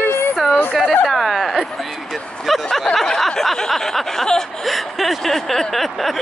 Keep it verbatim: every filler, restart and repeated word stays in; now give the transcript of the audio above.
You're so good at that. We need to get, get those back.